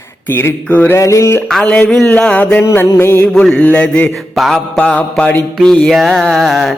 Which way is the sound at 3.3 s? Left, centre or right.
Centre.